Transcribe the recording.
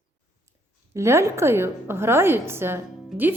Лялькою граються.